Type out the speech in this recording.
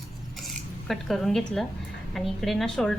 Cut करून घेतलं आणि इकडे ना शोल्डर.